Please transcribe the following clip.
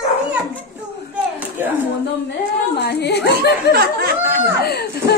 Hmuhnawm em mai hi.